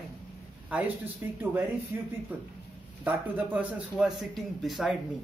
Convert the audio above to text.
I used to speak to very few people, that to the persons who are sitting beside me.